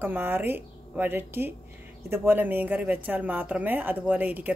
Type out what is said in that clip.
മാറി വഴറ്റി ഇതുപോലെ മീൻകറി വെച്ചാൽ മാത്രമേ അതുപോലെ.